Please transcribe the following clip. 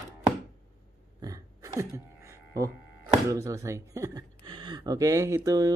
Nah. Oh, belum selesai. Oke, itu.